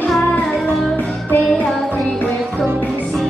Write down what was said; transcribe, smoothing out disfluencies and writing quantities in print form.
Hello, they all greet with 恭喜。